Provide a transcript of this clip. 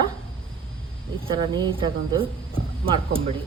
ಈ ಥರ ನೀಟಾಗೊಂದು ಮಾಡ್ಕೊಂಬಿಡಿ.